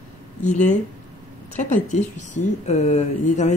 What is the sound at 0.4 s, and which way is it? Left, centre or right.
Speech, left.